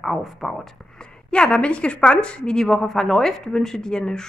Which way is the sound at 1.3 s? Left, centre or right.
Centre.